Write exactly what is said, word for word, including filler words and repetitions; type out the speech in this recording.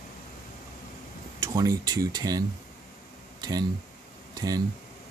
twenty-two ten, ten, ten.